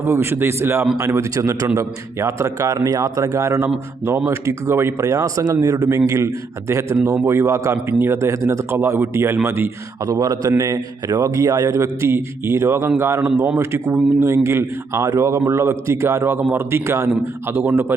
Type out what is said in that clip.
വിശുദ്ധ ഇസ്ലാം അനുവദിച്ചു തന്നിട്ടുണ്ട്. യാത്രക്കാരന് യാത്ര കാരണം നോമ്പനുഷ്ഠിക്കുക വഴി പ്രയാസങ്ങൾ നേരിടുമെങ്കിൽ അദ്ദേഹത്തിന് നോമ്പ് ഒഴിവാക്കാം, പിന്നീട് അദ്ദേഹത്തിന് അത് ഖളാ വീട്ടിയാൽ മതി. അതുപോലെ തന്നെ രോഗിയായ ഒരു വ്യക്തി ഈ രോഗം കാരണം നോമ്പനുഷ്ഠിക്കുന്നുവെങ്കിൽ ആ രോഗമുള്ള വ്യക്തിക്ക് ആ രോഗം വർദ്ധിക്കാനും അതുകൊണ്ട്